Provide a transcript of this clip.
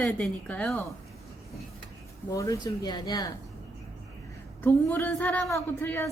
되니까요. 뭐를 준비하냐? 동물은 사람하고 틀려서.